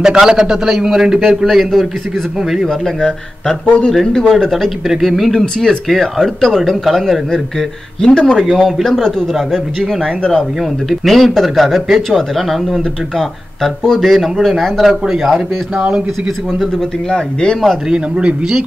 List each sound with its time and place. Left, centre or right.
0.0 s a man's voice: centre
2.7 s speech: centre
3.6 s speech: left
3.9 s speech: centre
4.8 s speech: centre
5.3 s speech: centre
8.0 s speech: left
10.0 s speech: centre
10.6 s a man's voice: centre
17.1 s speech: left
17.8 s a man's voice: right